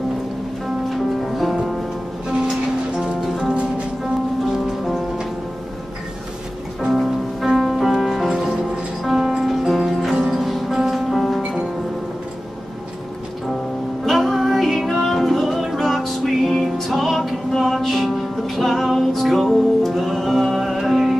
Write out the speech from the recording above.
Lying on the rocks we talk and watch the clouds go by.